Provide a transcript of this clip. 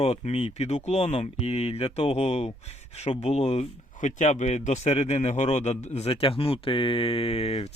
Мій під уклоном, і для того, щоб було хоча б до середини города затягнути.